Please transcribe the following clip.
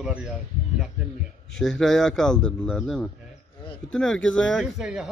Ya. Günah değil mi ya? Şehri ayağa kaldırdılar değil mi? Evet. Bütün herkes ayağa. Diyorsan ya.